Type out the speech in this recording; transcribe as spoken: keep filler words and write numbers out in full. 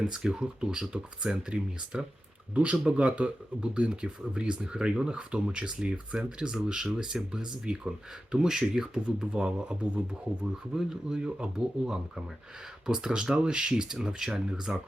Гуртожиток в центрі міста. Дуже багато будинків в різних районах, в тому числі і в центрі, залишилися без вікон, тому що їх повибивало або вибуховою хвилею, або уламками. Постраждали шість навчальних закладів.